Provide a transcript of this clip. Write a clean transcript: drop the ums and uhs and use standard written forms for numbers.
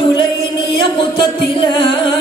Rajulaini yaqtatilan.